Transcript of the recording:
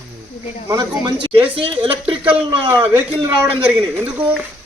మనకు మంచి చేసి ఎలక్ట్రికల్ వెహికల్ రావడం జరిగింది. ఎందుకు?